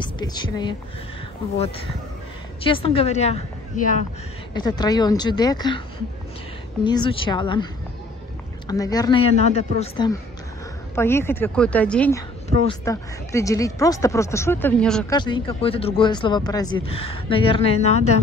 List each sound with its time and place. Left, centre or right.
0.0 s speech: centre
2.6 s speech: centre
6.8 s speech: centre
11.0 s speech: centre
15.1 s speech: centre